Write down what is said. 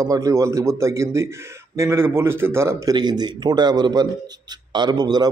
టమాటాలు ఇవాళ దిగుమతి తగ్గింది. నిన్నటికి పోలిస్తే ధర పెరిగింది. 150 రూపాయలు ఆరంభ ధర.